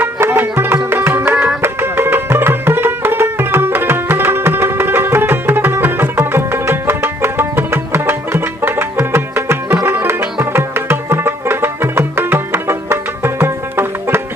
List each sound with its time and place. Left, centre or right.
0.0 s music: right